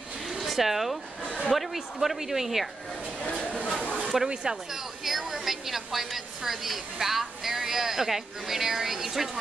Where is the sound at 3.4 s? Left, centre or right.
Left.